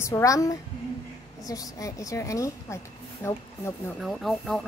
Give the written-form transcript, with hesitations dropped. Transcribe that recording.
Rum. Is there any? Like, nope, nope, nope, nope, nope, nope.